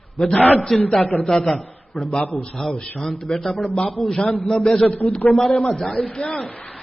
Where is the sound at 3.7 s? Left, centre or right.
Left.